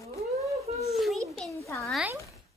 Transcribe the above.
Sleeping time.